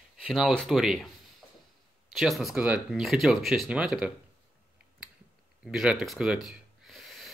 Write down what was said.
Финал истории. Честно сказать, не хотел вообще снимать это. Бежать, так сказать.